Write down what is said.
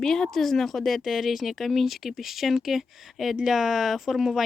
Бігати, знаходити різні камінчики, піщинки для формування.